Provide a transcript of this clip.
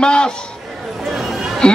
Más.